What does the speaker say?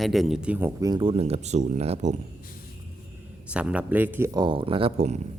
ให้เด่นอยู่ที่ 6 วิ่งรูด1กับ0นะครับผม สำหรับเลขที่ออกนะครับผม